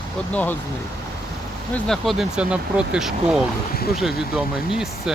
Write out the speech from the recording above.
Одного з них. Ми знаходимося навпроти школи, дуже відоме місце.